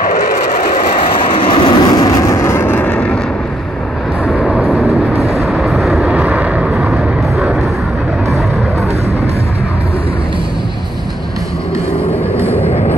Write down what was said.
(no speech)